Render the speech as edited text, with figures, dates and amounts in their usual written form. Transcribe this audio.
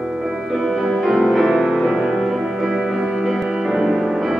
(no speech)